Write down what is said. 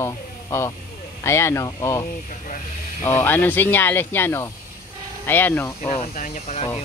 Oh. Ayan oh. Oh. Oh, anong senyales niya no? Ayan oh. Oh. Kinakantahan niya palagi.